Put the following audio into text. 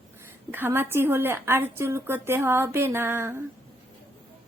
ঘামাচি হলে আর চুলকোতে হবে না।